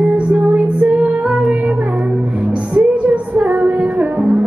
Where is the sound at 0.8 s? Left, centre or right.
Right.